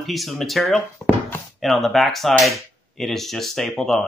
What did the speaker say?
Piece of material, and on the back side, it is just stapled on.